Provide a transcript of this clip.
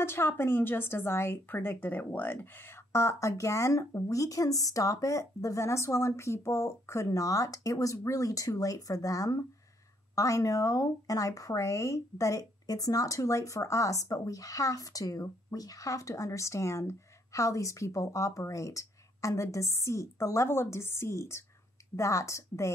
Happening just as I predicted it would. Again, we can stop it. The Venezuelan people could not. It was really too late for them. I know and I pray that it's not too late for us, but we have to understand how these people operate and the deceit, the level of deceit that